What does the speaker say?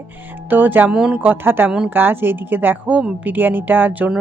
তো যেমন কথা তেমন কাজ। এইদিকে দেখো বিরিয়ানিটার জন্য।